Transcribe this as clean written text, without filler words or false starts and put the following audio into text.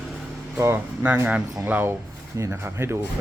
ก็หน้างานของเรานี่นะครับ ให้ดู